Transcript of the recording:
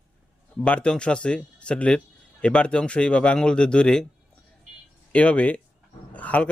বাড়তি অংশ আছে স্যাডেলের, এই বাড়তি অংশ এইভাবে আঙুল দিয়ে ধরে এভাবে হালকা।